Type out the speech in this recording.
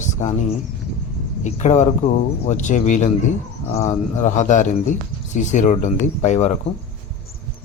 కానీ ఇక్కడ వరకు వచ్చే వీలుంది. రహదారి ఉంది, సీసీ రోడ్డు ఉంది పై వరకు.